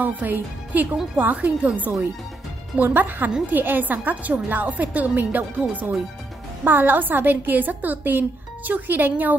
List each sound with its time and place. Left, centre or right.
0.0 s a woman's voice: right